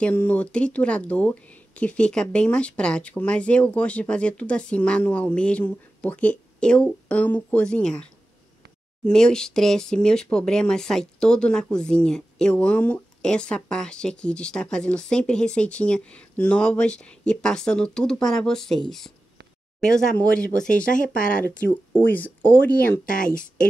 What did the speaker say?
No triturador, que fica bem mais prático. Mas eu gosto de fazer tudo assim, manual mesmo, porque eu amo cozinhar. Meu estresse, meus problemas saem todo na cozinha. Eu amo essa parte aqui de estar fazendo sempre receitinha novas e passando tudo para vocês. Meus amores, vocês já repararam que os orientais,